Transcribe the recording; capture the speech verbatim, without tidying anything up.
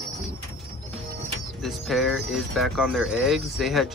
This pair is back on their eggs. They had